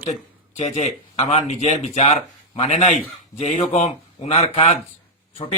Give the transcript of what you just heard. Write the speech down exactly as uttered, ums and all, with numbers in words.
চেয়েছে, আমার নিজের বিচার মানে নাই যে এইরকম উনার কাজ সঠিক।